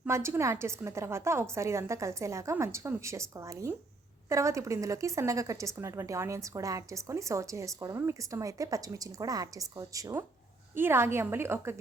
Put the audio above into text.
మజ్జిగను add చేసుకున్న తర్వాత ఒకసారి ఇదంతా కలిసేలాగా మంచిగా మిక్స్ చేసుకోవాలి. తర్వాత ఇప్పుడు ఇందులోకి సన్నగా కట్ చేసుకున్నటువంటి ఆనియన్స్ కూడా యాడ్ చేసుకొని సర్వ్ చేసుకోవడం. మీకు ఇష్టమైతే పచ్చిమిర్చిని కూడా యాడ్ చేసుకోవచ్చు. ఈ రాగి అంబలి ఒక